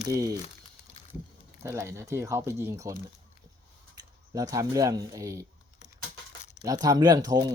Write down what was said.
ที่ เท่าไหร่นะที่เขาไปยิงคน เราทำเรื่องธง